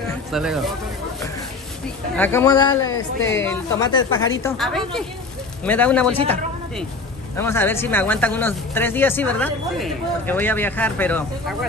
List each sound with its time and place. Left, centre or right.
0.3 s speech: centre
2.1 s speech: centre
2.9 s a woman's voice: left
3.4 s speech: centre
7.3 s speech: centre